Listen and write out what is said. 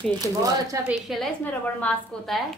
Facial बहुत अच्छा facial है, इसमें रबड़ मास्क होता है।